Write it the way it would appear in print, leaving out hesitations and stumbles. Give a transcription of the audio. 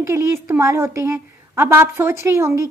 के लिए इस्तेमाल होते हैं। अब आप सोच रही होंगी।